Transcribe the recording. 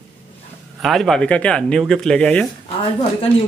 आज भाभी का क्या न्यू गिफ्ट लेके आई है? आज भाभी का न्यू।